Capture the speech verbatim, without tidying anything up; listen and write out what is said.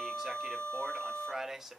The Executive Board on Friday, September.